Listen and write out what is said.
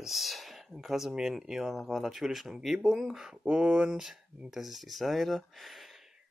Das Kasumi in ihrer natürlichen Umgebung und das ist die Seite.